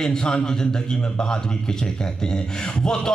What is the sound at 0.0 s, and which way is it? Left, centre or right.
Speech, centre.